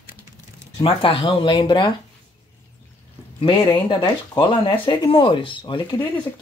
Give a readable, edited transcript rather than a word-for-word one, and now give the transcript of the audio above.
Esse macarrão lembra merenda da escola, né, seguidores? Olha que delícia que